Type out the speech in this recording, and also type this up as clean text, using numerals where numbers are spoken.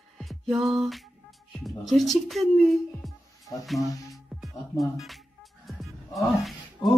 Ya Şimdi bak. Gerçekten mi? Fatma, Fatma. Ah, oh.